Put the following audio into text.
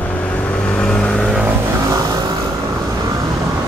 (no speech)